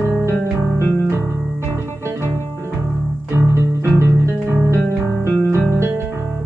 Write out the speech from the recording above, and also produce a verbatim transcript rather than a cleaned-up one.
(no speech)